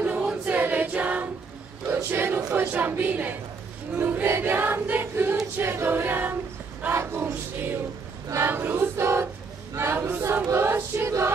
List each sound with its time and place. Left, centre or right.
0.0 s choir: centre
2.0 s a sound: right
3.9 s choir: centre
6.9 s a sound: right
7.2 s music: right
8.4 s choir: right
11.1 s choir: right